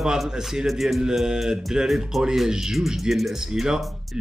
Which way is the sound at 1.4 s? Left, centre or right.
Centre.